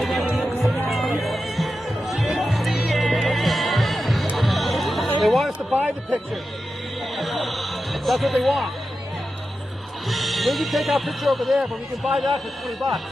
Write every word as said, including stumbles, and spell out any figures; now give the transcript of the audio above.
They want us to buy the picture. That's what they want. We can take our picture over there, but we can buy that for twenty bucks.